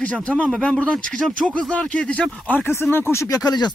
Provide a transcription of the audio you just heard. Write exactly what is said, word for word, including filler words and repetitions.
Çıkacağım, tamam mı? Ben buradan çıkacağım. Çok hızlı hareket edeceğim. Arkasından koşup yakalayacağız.